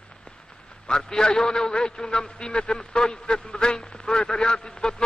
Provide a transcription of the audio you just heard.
Partia jonë e udhëhequr nga mësimet e mësonjësve të mëdhenj të proletariatit botëror.